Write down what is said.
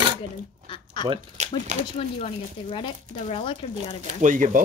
What? Which one do you want to get? The relic or the autograph? Well, you get both.